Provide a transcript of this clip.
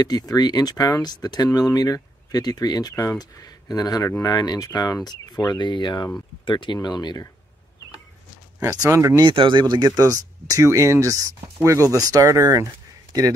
53 inch-pounds, the 10 millimeter, 53 inch-pounds, and then 109 inch-pounds for the 13 millimeter. All right, so underneath I was able to get those two in, just wiggle the starter and get it.